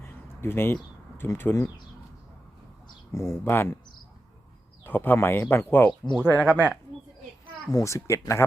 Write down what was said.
อยู่ในชุมชน หมู่บ้าน ทอผ้าไหมบ้านเข้าหมู่เท่าไหร่นะครับแม่ หมู่11ค่ะ หมู่11นะครับ